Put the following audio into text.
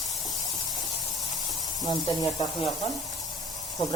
नंतर यात टाकूया आपण. खोबरं.